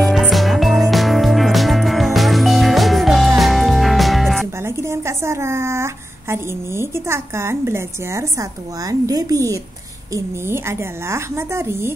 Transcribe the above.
Assalamualaikum warahmatullahi wabarakatuh. Berjumpa lagi dengan Kak Sarah. Hari ini kita akan belajar satuan debit. Ini adalah materi.